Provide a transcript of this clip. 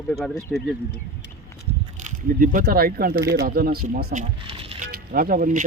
ಬೇಕಾದರೆ ಸ್ಟೇರ್ಕೇಸ್ ಇದು. ಇಲ್ಲಿ ದಿಬ್ಬ ಥರ ಹೈಟ್ ಕಾಣ್ತಾ ನೋಡಿ, ರಾಜನ ಸಿಂಹಾಸನ. ರಾಜ ಬಂದ್ಬಿಟ್ಟು.